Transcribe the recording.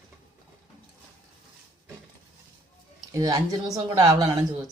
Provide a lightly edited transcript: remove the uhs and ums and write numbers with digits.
இது 5 நிமிஷம் கூட அவ்வளோ நனைஞ்சு போச்சு.